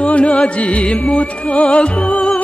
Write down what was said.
떠나지 못하고.